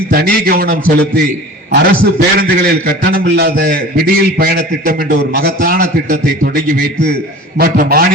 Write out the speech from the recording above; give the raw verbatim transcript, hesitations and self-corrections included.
தனி கவனம் செலுத்தி அரசு பேருந்துகளில் கட்டணம் இல்லாத விடியல் பயண திட்டம் என்ற ஒரு மகத்தான திட்டத்தை தொடங்கி வைத்து மற்ற மாநில.